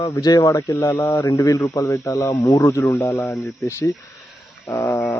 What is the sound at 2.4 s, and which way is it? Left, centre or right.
Speech, left.